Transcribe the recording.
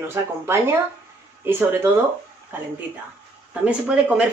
Nos acompaña y sobre todo calentita. También se puede comer.